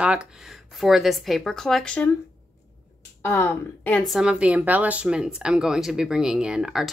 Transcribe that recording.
For this paper collection. And some of the embellishments I'm going to be bringing in are